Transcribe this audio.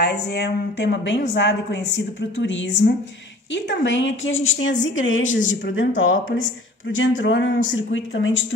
E é um tema bem usado e conhecido para o turismo. E também aqui a gente tem as igrejas de Prudentópolis, Prudentrônio, um circuito também de